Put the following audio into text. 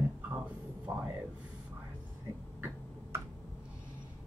R5, I think.